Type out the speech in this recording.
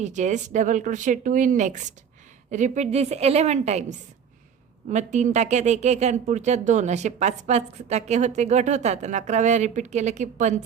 Stitches, double crochet 2 in next. Repeat this 11 times. मग तीन टाक्यात एक एक आणि पुढच्यात दोन, असे पाच पाच टाके होते, गट होतात आणि 11व्या रिपीट केलं की.